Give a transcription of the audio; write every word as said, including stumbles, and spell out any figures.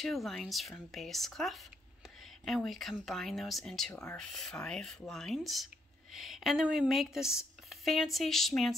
Two lines from bass clef, and we combine those into our five lines. And then we make this fancy schmancy.